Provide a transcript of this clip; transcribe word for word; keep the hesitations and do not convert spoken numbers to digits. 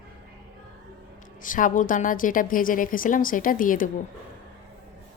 সাবুদানা যেটা ভেজে রেখেছিলাম সেটা দিয়ে দেবো।